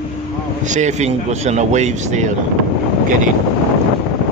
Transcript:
Surfing goes on the waves there, get in.